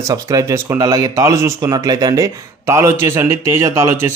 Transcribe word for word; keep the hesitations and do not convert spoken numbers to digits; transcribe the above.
Subscribe చేసుకోండి. అలాగే తాలు చూసుకున్నట్లయితే అండి, తాలు వచ్చేసండి, తేజ తాలు వచ్చేసి.